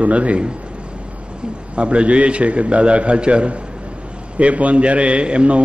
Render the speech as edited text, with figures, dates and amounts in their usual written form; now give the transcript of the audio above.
નથી. આપણે જોઈએ છે કે દાદા ખાચર એ પણ જ્યારે એમનો